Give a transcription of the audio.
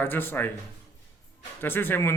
राजस आहे. तसेच हे.